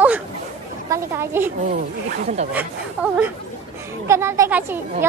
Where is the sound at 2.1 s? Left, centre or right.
Right.